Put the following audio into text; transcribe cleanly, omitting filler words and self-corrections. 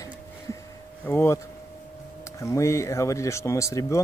Вот. Мы говорили, что мы с ребенком.